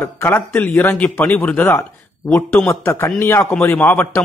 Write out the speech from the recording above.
களத்தில் இறங்கி பணிபுரிந்ததால் ஒட்டுமொத்த கன்னியாகுமரி மாவட்டம்.